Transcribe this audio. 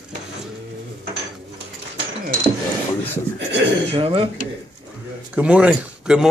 Chairman? Good morning. Good morning.